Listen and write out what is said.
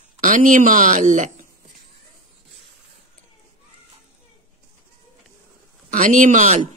Animal. Animal.